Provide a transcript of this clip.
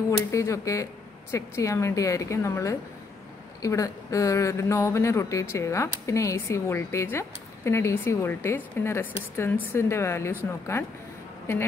വോൾട്ടേജൊക്കെ check ചെയ്യാൻ വേണ്ടിയായിരിക്കും നമ്മൾ ഇവിടെ നോബിനെ റൊട്ടേറ്റ് ചെയ്യുക. പിന്നെ AC voltage, പിന്നെ DC voltage, പിന്നെ റെസിസ്റ്റൻസിന്റെ വാല്യൂസ് നോക്കാൻ, പിന്നെ.